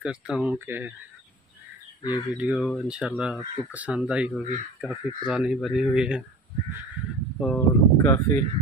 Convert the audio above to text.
करता हूँ कि ये वीडियो इंशाल्लाह आपको पसंद आई होगी। काफ़ी पुरानी बनी हुई है और काफ़ी।